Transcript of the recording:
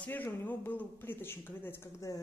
Свежий у него был плиточник, видать, когда